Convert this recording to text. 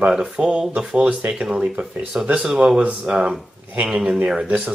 By the Fool. The Fool is taking a leap of faith. So this is what was hanging in there. This is